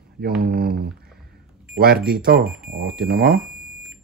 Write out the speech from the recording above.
Yung wire dito. O, tinan mo.